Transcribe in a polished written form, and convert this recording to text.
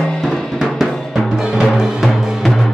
(no speech)